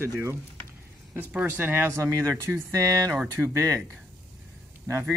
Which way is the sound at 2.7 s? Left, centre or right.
Right.